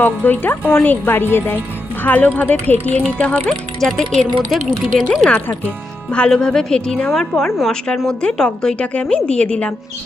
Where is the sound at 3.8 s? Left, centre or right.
Centre.